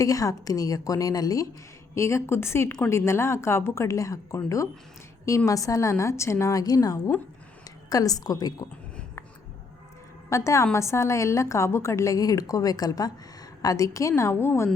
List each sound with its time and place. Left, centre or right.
0.0 s a woman's voice: left
2.0 s a woman's voice: left
10.2 s a woman's voice: left